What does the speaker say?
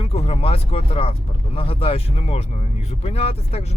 Громадського транспорту. Нагадаю, що не можна на них зупинятись, також.